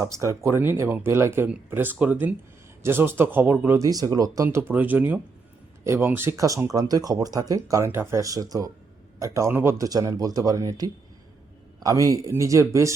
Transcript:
Subscribe করে নিন এবং bell icon press করে দিন। যে সমস্ত খবরগুলো দিই সেগুলো অত্যন্ত প্রয়োজনীয় এবং শিক্ষা সংক্রান্তই খবর থাকে। কারেন্ট অ্যাফেয়ার্সের তো একটা অনবদ্য চ্যানেল বলতে পারেন এটি। আমি নিজের বেশ।